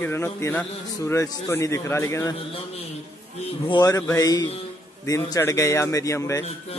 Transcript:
किरण होती है ना, सूरज तो नहीं दिख रहा, लेकिन भोर भई दिन चढ़ गया मेरी अम्बे।